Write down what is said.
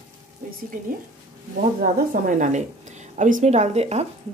तो इसी के लिए बहुत ज़्यादा समय ना ले। अब इसमें डाल दे आप।